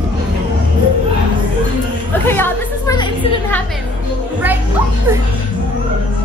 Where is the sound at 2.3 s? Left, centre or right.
Centre.